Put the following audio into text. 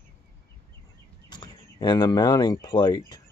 And the mounting plate.